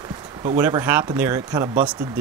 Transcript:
But whatever happened there, it kind of busted